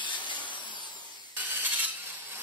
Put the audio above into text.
(no speech)